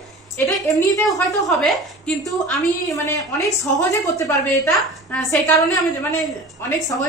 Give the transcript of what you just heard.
এটা এমনিতেও হয়তো হবে, কিন্তু আমি মানে অনেক সহজে করতে পারবে এটা, সেই কারণে আমি মানে অনেক সহজ।